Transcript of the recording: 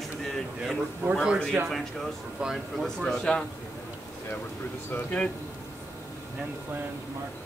For the Yeah, we're More towards John. the flange goes. We're fine for the More towards stud. John. Yeah, we're through the stud. Good. End flange mark.